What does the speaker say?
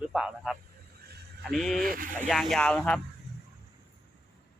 หรือเปล่านะครับ อันนี้สายยางยาวนะครับ